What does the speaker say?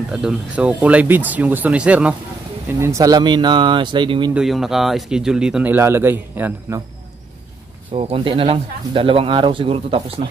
Doon. So kulay beads yung gusto ni sir, no? And then salamin na sliding window yung naka-schedule dito na ilalagay. Yan, no? So konti na lang, 2 araw siguro to tapos na.